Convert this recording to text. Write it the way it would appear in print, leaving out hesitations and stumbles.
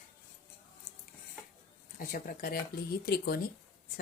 अशा प्रकारे आपली ही त्रिकोणी.